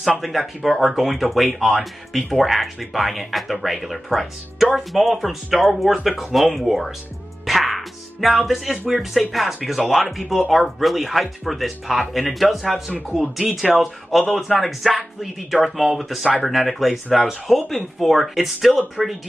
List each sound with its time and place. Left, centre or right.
0.2 s speech: centre
7.4 s music: centre
8.9 s speech: centre